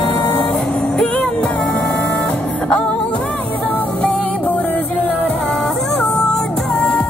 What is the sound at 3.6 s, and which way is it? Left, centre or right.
Music, left.